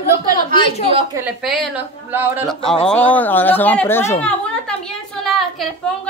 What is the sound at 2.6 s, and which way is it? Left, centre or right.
Speech, centre.